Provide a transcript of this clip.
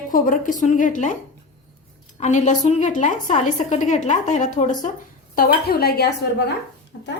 खोबरं किसून घेतलंय आणि लसूण घेतलाय, साली सकट घेतला. आता ह्याला थोडंसं तवा ठेवलाय गॅसवर बघा. आता.